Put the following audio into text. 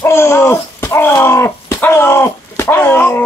Oh! Oh! Oh! Oh!